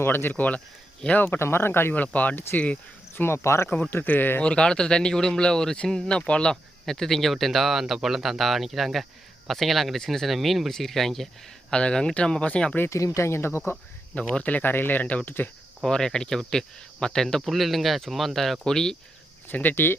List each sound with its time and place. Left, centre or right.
0.0 s speech: left
1.4 s speech: left
2.0 s speech: left
3.2 s speech: left
3.8 s speech: left
4.4 s speech: centre
11.7 s speech: centre
12.9 s speech: left
14.2 s speech: left
14.6 s speech: left
15.8 s speech: centre
19.5 s speech: left